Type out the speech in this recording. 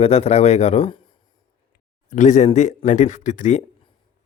వేదాంత రాఘవయ్య గారు. రిలీజ్ అయింది 1953.